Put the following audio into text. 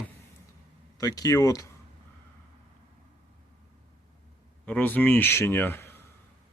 Такі от розміщення.